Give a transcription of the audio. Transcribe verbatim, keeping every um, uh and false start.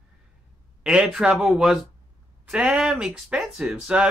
Air travel was damn expensive, so